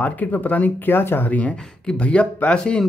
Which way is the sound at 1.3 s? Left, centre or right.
Left.